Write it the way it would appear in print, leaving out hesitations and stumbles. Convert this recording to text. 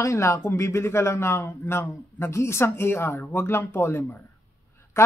Akin lang, kung bibili ka lang ng nag-iisang AR, wag lang polymer.